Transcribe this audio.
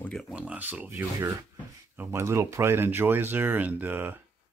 We'll get one last little view here of my little pride and joys there, and